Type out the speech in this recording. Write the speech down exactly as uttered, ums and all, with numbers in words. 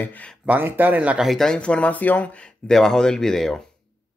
Van a estar en la cajita de información debajo del video.